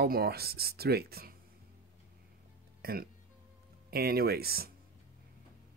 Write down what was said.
Almost straight. And anyways.